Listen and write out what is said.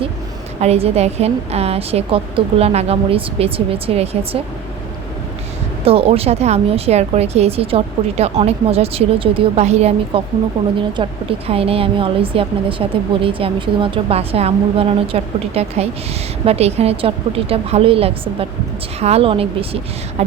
আর এই যে দেখেন সে কতগুলা নাগামরিচ বেছে বেছে রেখেছে। তো ওর সাথে আমিও শেয়ার করে খেয়েছি। চটপটিটা অনেক মজার ছিল, যদিও বাহিরে আমি কখনো কোনোদিনও চটপটি খাই নাই। আমি অলওয়েজই আপনাদের সাথে বলি যে আমি শুধুমাত্র বাসায় আম্মুর বানানো চটপটিটা খাই, বাট এখানে চটপটিটা ভালোই লাগছে, বাট ঝাল অনেক বেশি। আর